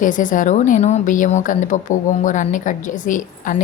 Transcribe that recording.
చేసేసారు. నేను బియ్యము, కందిపప్పు, గోంగూర అన్నీ కట్ చేసి అన్నీ.